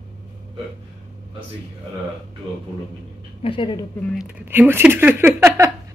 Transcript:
Masih ada 20 menit. Masih ada 20 menit katanya mau tidur dulu.